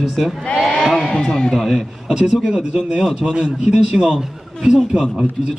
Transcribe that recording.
되셨어요? 네. 아, 감사합니다. 예. 아, 제 소개가 늦었네요. 저는 히든싱어 휘성편. 아, 이제.